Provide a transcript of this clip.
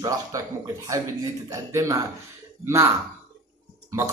براحتك. ممكن حابب ان انت تقدمها مع.